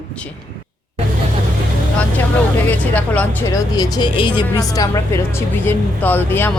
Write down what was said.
উঠছি। লঞ্চে আমরা উঠে গেছি, দেখো লঞ্চ ছেড়েও দিয়েছে। এই যে ব্রিজটা আমরা পেরোচ্ছি, ব্রিজের তল দিয়ে।